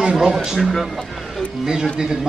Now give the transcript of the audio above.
Robertson, Major David.